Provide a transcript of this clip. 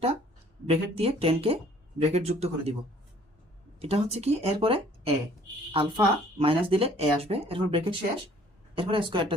Bracket দিয়ে টেনকে bracket যুক্ত করে দিব। এটা হচ্ছে কি, এরপরে এ আলফা মাইনাস দিলে এ আসবে, এরপর ব্র্যাকেট শেষ, এরপরে স্কোয়ারটা।